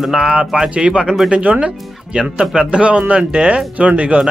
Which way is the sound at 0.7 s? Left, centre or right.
Right.